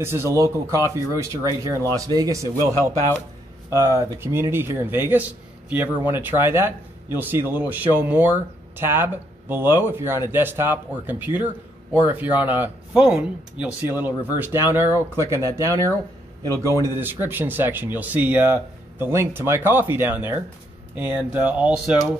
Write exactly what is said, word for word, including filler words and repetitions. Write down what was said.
This is a local coffee roaster right here in Las Vegas. It will help out uh, the community here in Vegas. If you ever want to try that, you'll see the little show more tab below if you're on a desktop or computer, or if you're on a phone, you'll see a little reverse down arrow. Click on that down arrow. It'll go into the description section. You'll see uh, the link to my coffee down there. And uh, also,